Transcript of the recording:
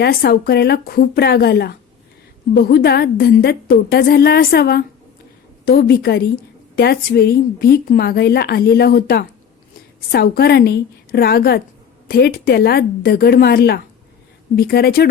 त्या सावकाराला खूप राग आला. बहुधा धंद्यात तोटा झाला असावा. तो भिकारी त्याच वेळी भीक मागायला आलेला होता. सावकाराने रागात थेट त्याला दगड मारला. भिकाऱ्याच्या.